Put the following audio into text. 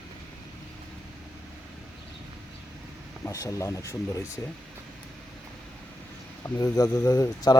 মাশাআল্লাহ, অনেক সুন্দর হয়েছে। আপনাদের যাদের যাদের চারা।